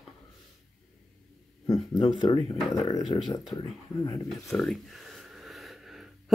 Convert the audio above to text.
No 30? Oh, yeah, there it is. There's that 30. There had to be a 30.